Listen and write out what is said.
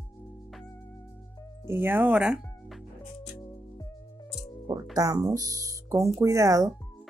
Y ahora cortamos con cuidado.